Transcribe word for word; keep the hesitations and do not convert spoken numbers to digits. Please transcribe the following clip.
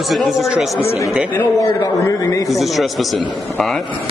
This is, this is trespassing, okay? They're not worried about removing me from This is trespassing, all right?